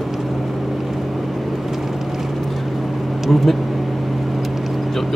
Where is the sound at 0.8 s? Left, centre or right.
Centre.